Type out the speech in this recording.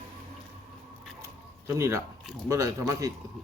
ส่ำนี้ล่ะ บ่ได้สมาธิ